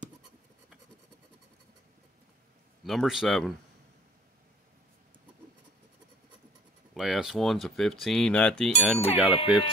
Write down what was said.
Number 7. Last one's a 15 at the end. We got a 15.